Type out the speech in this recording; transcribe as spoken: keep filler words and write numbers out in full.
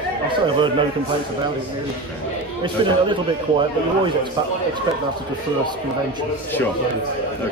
I say I've heard no complaints about it really. It's been a little bit quiet, but you always expect, expect that at the first convention. Sure. So,